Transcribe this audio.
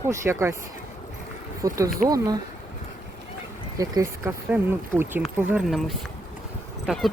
Також якась фотозона, якесь кафе, ну потім повернемось. Так, от.